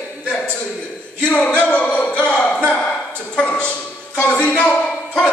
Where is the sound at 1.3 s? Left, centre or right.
Centre.